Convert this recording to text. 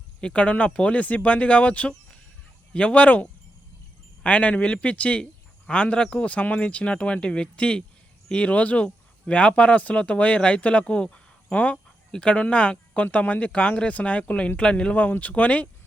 ఇక్కడున్న పోలీస్ సిబ్బంది కావచ్చు, ఎవ్వరు ఆయనను పిలిపించి ఆంధ్రకు సంబంధించినటువంటి వ్యక్తి ఈరోజు వ్యాపారస్తులతో పోయి రైతులకు ఇక్కడున్న కొంతమంది కాంగ్రెస్ నాయకులు ఇంట్లో నిల్వ ఉంచుకొని.